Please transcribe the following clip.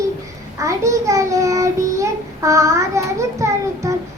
அடிகளே அடியேன் ஆதரித்தழைத்தால்.